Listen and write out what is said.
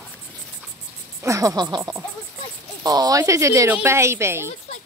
Oh, it's just a little baby.